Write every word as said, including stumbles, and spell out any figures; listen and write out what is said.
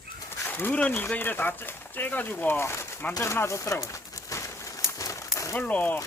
어른이 이거 이래 다 째, 째가지고 만들어 놔줬더라고요. 그걸로.